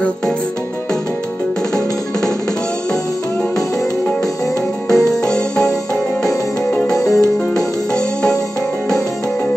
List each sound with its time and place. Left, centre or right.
4.8 s music: centre
6.9 s music: left
7.5 s music: centre